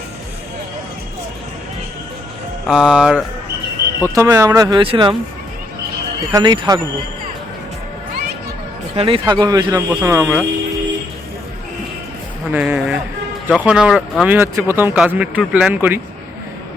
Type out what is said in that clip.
আর প্রথমে আমরা ভেবেছিলাম এখানেই থাকবো, এখানেই থাকবো ভেবেছিলাম প্রথমে আমরা। মানে যখন আমি হচ্ছে প্রথম কাশ্মীর ট্যুর প্ল্যান করি।